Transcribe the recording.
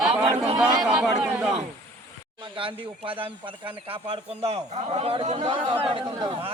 కాపాడుకుందాం. గాంధీ ఉపాధి హామీ పథకాన్ని కాపాడుకుందాం.